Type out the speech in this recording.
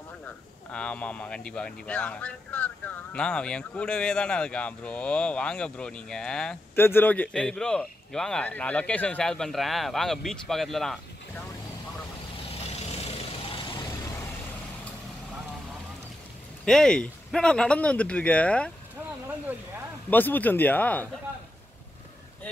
ஆமாம் ஆமாம், கண்டிப்பாக கண்டிப்பாக வாங்க. நான் அவன் என் கூடவே தானே இருக்கான் ப்ரோ. வாங்க ப்ரோ நீங்கள். சரி சரி ஓகே. சரி ப்ரோ இங்கே வாங்க, நான் லொக்கேஷன் ஷேர் பண்ணுறேன், வாங்க. பீச் பக்கத்தில் தான். ஏய் என்னடா நடந்து வந்துட்டு இருக்க? பஸ் பூச்சி வந்தியா?